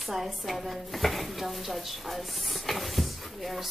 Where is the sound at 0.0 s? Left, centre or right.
Centre.